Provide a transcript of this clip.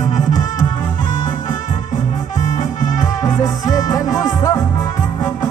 Que se sienta el gusto.